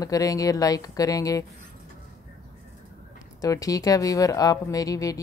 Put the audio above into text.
करेंगे, लाइक करेंगे। तो ठीक है व्यूअर, आप मेरी वीडियो।